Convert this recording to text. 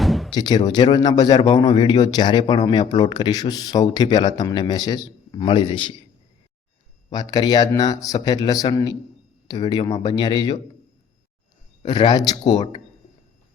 જેથી રોજે રોજના બજાર ભાવનો વિડીયો જ્યારે પણ અમે અપલોડ કરીશું, સૌથી પહેલાં તમને મેસેજ મળી જશે. વાત કરીએ આજના સફેદ લસણની, તો વિડીયોમાં બન્યા રહેજો. રાજકોટ.